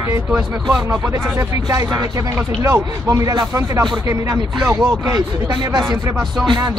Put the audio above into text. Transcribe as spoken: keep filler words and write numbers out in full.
Que esto es mejor, no podés hacer freestyle, sabes que vengo slow. Vos mira la frontera porque mirás mi flow, ok. Esta mierda siempre va sonando.